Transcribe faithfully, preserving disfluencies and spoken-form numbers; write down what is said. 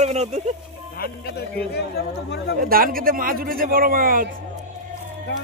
ধান খেতে মাছ উঠেছে, বড় মাছ।